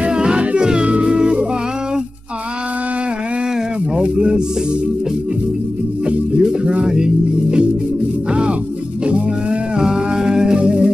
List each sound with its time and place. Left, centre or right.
0.0 s music: centre
3.9 s music: right
6.6 s music: right
8.3 s music: centre